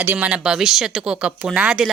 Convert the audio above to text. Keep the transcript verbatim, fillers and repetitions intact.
అది మన భవిష్యత్తుకు ఒక పునాది.